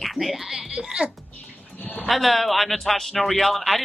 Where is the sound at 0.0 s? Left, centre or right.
Centre.